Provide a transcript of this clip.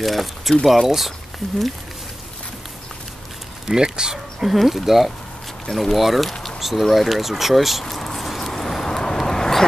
You have two bottles, mix with the dot, and a water, so the rider has a choice.